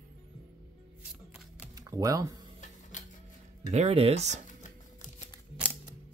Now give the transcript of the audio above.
Well, there it is.